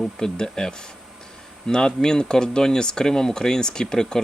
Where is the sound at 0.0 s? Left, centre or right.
Centre.